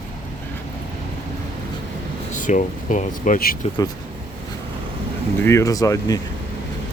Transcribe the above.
Все, клас, бачите, тут двір задній.